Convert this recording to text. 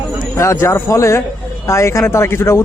যার ফলে এখানে তারা কিছুটা।